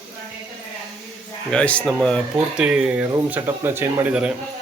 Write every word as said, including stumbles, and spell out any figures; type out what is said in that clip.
Guys, ನಮ್ಮ ಪೂರ್ತಿ room ಸೆಟಪ್ನ change ಮಾಡಿದ್ದಾರೆ.